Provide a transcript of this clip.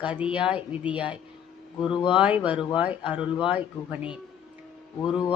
கதியாய் விதியாய் குருவாய் வருவாய் அருள்வாய் குகனே.